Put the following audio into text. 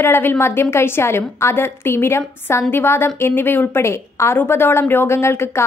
അളവിൽ മദ്യം കഴിച്ചാലും അത് തിമിരം, സന്ധിവാതം എന്നിവയുൾപ്പെടെ 60ഓളം രോഗങ്ങൾക്ക്.